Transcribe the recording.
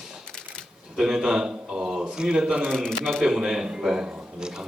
저때는 일단 승리를 했다는 생각 때문에 굉장히.